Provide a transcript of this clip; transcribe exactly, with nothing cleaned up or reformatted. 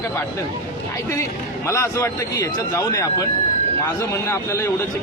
काय पार्टनर काहीतरी. मला असं वाटतं की ह्याच्यात जाऊ नये आपण. माझं म्हणणं आपल्याला एवढंच आहे.